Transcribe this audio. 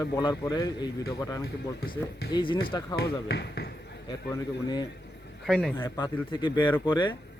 বলার পরে এই বিধবাটা নাকি বলতেছে, "এই জিনিসটা খাওয়া যাবে না।" এরপরে নাকি উনি খাই নাই। হ্যাঁ, পাতিল থেকে বের করে।